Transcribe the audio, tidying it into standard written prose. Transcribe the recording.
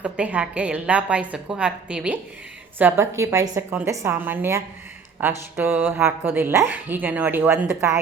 ಹಾಕಿ ಎಲ್ಲ ಪಾಯಸಕ್ಕೂ ಹಾಕ್ತೀವಿ. ಸಬ್ಬಕ್ಕಿ ಪಾಯಸಕ್ಕೊಂದೇ ಸಾಮಾನ್ಯ ಅಷ್ಟು ಹಾಕೋದಿಲ್ಲ. ಈಗ ನೋಡಿ, ಒಂದು ಕಾಯಿ.